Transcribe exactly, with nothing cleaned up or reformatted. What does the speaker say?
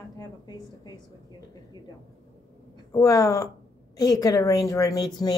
To have a face-to-face with you if you don't. Well, he could arrange where he meets me.